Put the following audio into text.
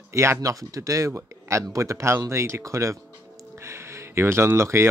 He had nothing to do, and with the penalties, he could have. He was unlucky.